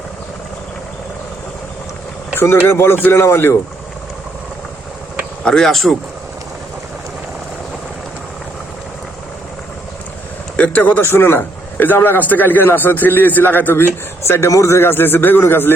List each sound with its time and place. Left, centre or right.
2.3 s a man's voice: left
5.5 s speech: centre
10.6 s a man's voice: left